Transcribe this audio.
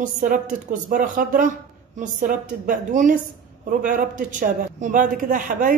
نص ربطة كزبرة خضراء، نص ربطة بقدونس، ربع ربطة شبت. وبعد كده يا حبايبي.